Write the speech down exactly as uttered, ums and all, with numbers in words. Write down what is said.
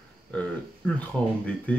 euh, ultra endetté.